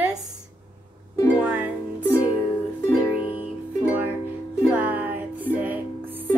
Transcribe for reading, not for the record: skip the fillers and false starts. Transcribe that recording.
This 1, 2, 3, 4, 5, 6,